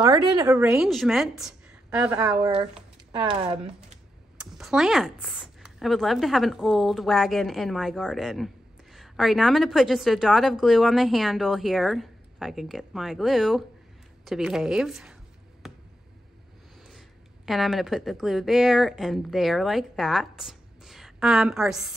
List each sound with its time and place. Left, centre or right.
0.0 s a woman's voice: centre
2.4 s speech: centre
4.4 s a woman's voice: centre
15.6 s a sound: centre
17.5 s a woman's voice: centre